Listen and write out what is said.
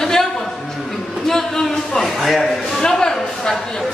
Bibi yako. Yeah.